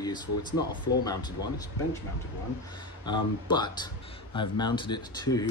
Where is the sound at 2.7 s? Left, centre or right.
Centre.